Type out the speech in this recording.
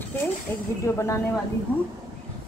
के एक वीडियो बनाने वाली हूँ।